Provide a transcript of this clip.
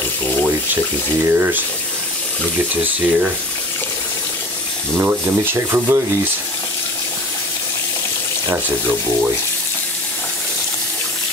Good boy, check his ears. Let me get this here. Let me check for boogies. That's a good boy.